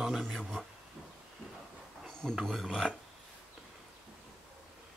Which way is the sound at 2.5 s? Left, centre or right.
Centre.